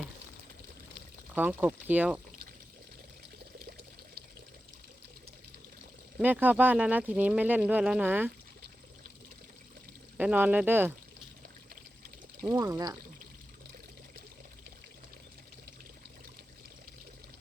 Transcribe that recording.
ของขบเคี้ยว แม่เข้าบ้านแล้วนะ ทีนี้ไม่เล่นด้วยแล้วนะ ไปนอนเลยเด้อ ง่วงแล้ว